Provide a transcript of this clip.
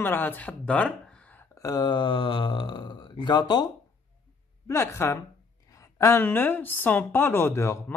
راها تحضر ال gâteau ب la crème. Elle ne sent pas l'odeur.